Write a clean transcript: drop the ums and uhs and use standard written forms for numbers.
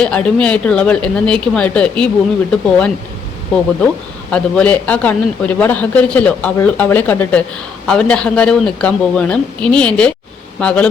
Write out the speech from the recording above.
അടിമയായിട്ടുള്ളവൾ എന്നേക്കുമായിട്ട് ഈ ഭൂമി വിട്ടു പോവാൻ പോകുന്നു. അതുപോലെ ആ കണ്ണൻ ഒരുപാട് അഹങ്കരിച്ചല്ലോ അവളെ കണ്ടിട്ട് അവന്റെ അഹങ്കാരവും നിൽക്കാൻ പോവുകയാണ്. ഇനി എന്റെ മകൾ.